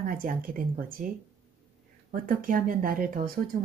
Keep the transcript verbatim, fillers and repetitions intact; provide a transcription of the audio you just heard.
사랑하지 않게 된 거지? 어떻게 하면 나를 더 소중하게